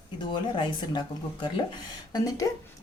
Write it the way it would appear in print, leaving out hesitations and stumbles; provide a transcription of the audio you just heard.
ഇതുപോലെ റൈസ് ഉണ്ടാക്കും കുക്കറിൽ. എന്നിട്ട്